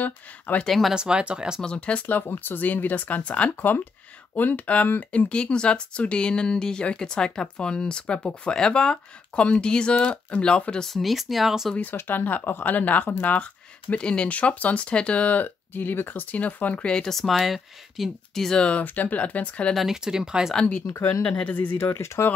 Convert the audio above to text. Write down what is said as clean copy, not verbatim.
Aber ich denke mal, das war jetzt auch erstmal so ein Testlauf, um zu sehen, wie das Ganze ankommt. Und im Gegensatz zu denen, die ich euch gezeigt habe von Scrapbook Forever, kommen diese im Laufe des nächsten Jahres, so wie ich es verstanden habe, auch alle nach und nach mit in den Shop. Sonst hätte die liebe Christine von Create a Smile diese Stempel-Adventskalender nicht zu dem Preis anbieten können. Dann hätte sie sie deutlich teurer